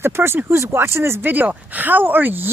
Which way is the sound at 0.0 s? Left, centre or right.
Right.